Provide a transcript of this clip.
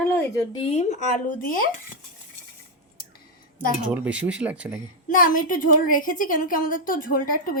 এই যে ডিম আলু দিয়ে দেখো। ঝোল বেশি বেশি লাগছে নাকি? না, আমি একটু ঝোল রেখেছি, কেন কি আমাদের তো ঝোলটা একটু।